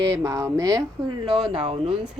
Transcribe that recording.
마음에 흘러나오는.